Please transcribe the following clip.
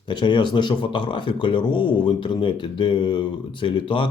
Хоча я знайшов фотографію кольорову в інтернеті, де цей літак.